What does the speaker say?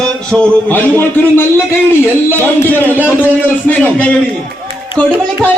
Showroom. അനുമോൾക്കൊരു നല്ല കൈയടി. എല്ലാവരും ചേർന്ന് കൊണ്ടുവന്ന സ്നേഹം. കൈയടി. കൊടുവള്ളിക്കാർ.